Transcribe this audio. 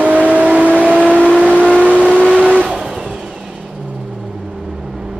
(no speech)